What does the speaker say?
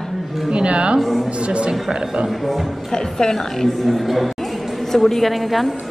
You know, it's just incredible. That is so nice. So what are you getting again?